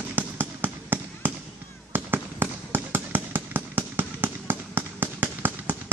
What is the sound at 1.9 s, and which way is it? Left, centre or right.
Fireworks, right.